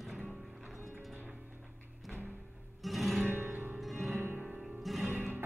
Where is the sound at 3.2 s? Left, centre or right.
Right.